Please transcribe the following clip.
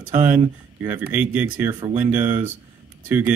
Ton. You have your 8 gigs here for Windows, 2 gigs.